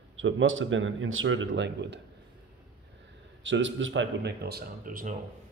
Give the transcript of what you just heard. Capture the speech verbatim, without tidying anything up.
So it must have been an inserted languid. So this, this pipe would make no sound. There's no.